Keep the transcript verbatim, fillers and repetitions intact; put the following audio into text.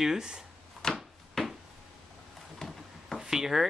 Shoes. Feet hurt.